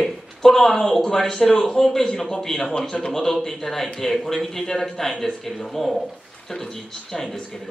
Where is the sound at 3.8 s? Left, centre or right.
Centre.